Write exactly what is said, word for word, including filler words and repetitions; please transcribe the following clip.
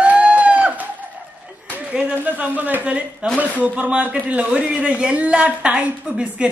എന്താ സംഭവം എന്ന് വെച്ചാല് നമ്മൾ സൂപ്പർ മാർക്കറ്റിലെ ഒരുവിധ എല്ലാ ടൈപ്പ് ബിസ്ക്കറ്റ്.